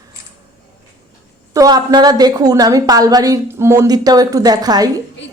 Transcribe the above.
তো আপনারা দেখুন, আমি পালবাড়ির মন্দিরটাও একটু দেখাই।